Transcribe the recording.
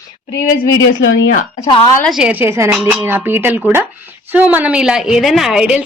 Previous వీడియోస్లోని చాలా share చేశానండి నేను ఆ పీటలు కూడా. సో మనం ఇలా ఏదైనా ఐడియల్.